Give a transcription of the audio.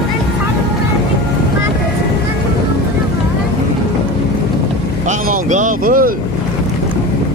Pak, monggo, Bu.